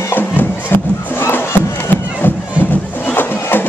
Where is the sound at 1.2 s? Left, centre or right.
Left.